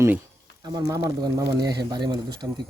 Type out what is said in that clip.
আমার মামার দোকান, মামা নিয়ে এসে বাড়ির মধ্যে দুষ্টান্তি।